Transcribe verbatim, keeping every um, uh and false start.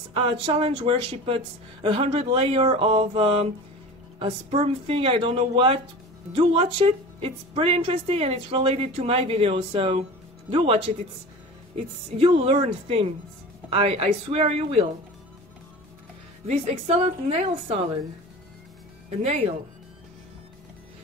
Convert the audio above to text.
Uh, challenge where she puts a hundred layer of um, a sperm thing, I don't know what. Do watch it. It's pretty interesting and it's related to my video, so do watch it. It's, it's you'll learn things. I, I swear you will. This excellent nail salon, a nail.